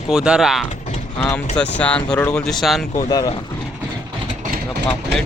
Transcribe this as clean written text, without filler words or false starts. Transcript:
कोदारा हा आमचा शान, भरडखोलची शान कोदारा. पापलेट.